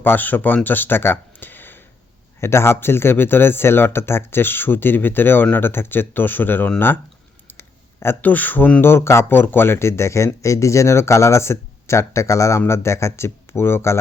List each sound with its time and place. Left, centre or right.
0.0 s speech: left
7.4 s a sound: left
8.8 s speech: left